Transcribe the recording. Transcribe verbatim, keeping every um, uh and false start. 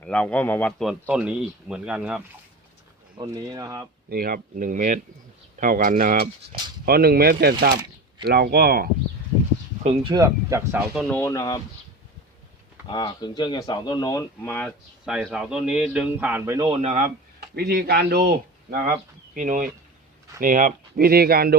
เราก็มาวัดตัวต้นนี้อีกเหมือนกันครับ ต้นนี้นะครับ นี่ครับหนึ่งเมตรเท่ากันนะครับพอหนึ่งเมตรเสร็จสับเราก็ ขึงเชือกจากเสาต้นโน้นนะครับ อ่าขึงเชือกจากเสาต้นโน้นมาใส่เสาต้นนี้ดึงผ่านไปโน่นนะครับ วิธีการดูนะครับ พี่นุ้ย นี่ครับ วิธีการดู